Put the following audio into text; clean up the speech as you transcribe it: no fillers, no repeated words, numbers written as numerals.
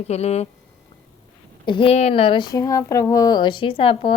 केले. हे नरसिंह प्रभो, अशीच आपण.